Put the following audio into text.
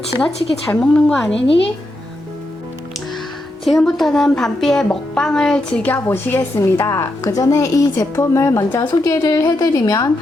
지나치게 잘 먹는 거 아니니? 지금부터는 밤비의 먹방을 즐겨보시겠습니다. 그 전에 이 제품을 먼저 소개를 해드리면,